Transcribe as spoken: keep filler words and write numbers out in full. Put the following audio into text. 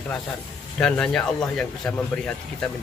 Keikhlasan dan hanya Allah yang bisa memberi hati kita.